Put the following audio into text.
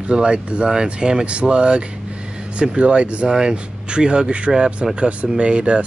Light Designs hammock slug, Simply Light Designs tree hugger straps, and a custom made